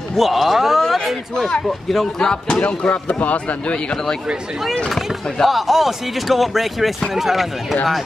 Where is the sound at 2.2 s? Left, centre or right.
Centre.